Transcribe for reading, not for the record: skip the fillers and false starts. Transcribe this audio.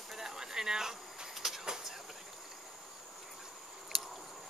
For that one, I know. What's happening?